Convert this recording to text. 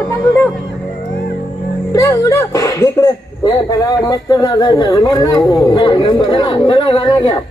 इकडे. ए, मस्त नाचायचं बरोबर ना? चला चला, गाणं घ्या.